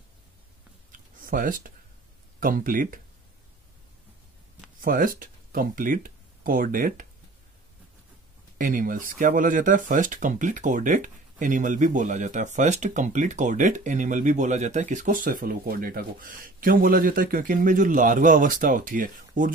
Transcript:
First complete chordate animals. क्या बोला जाता है? First complete chordate animal भी बोला जाता है। First complete chordate animal भी बोला जाता है किसको? सेफलोकॉर्डेटा को। क्यों बोला जाता है? क्योंकि इनमें जो लार्वा अवस्था होती है और